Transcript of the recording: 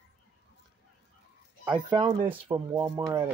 I found this from Walmart at